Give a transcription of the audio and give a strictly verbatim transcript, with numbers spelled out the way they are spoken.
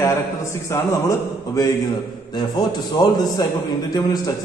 Characteristics ആണ് നമ്മൾ ഉപയോഗിക്കുന്നത്. Therefore, to solve this type of indeterminate structure.